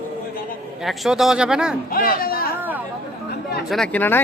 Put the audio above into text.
100 দেওয়া যাবে না? হচ্ছে না, কিনা নাই।